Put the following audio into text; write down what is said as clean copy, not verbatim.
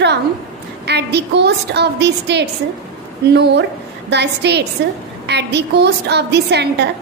Strong at the cost of the states nor the states at the cost of the center.